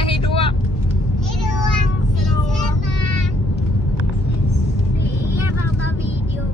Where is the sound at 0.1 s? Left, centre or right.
Centre.